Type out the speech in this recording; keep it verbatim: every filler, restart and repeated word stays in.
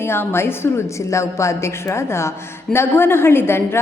ಮೈಸೂರು ಜಿಲ್ಲಾ ಉಪಾಧ್ಯಕ್ಷರಾದ ನಗುವನಹಳ್ಳಿ ಧನರಾಜ್.